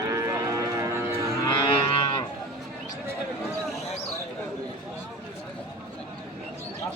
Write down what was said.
(no speech)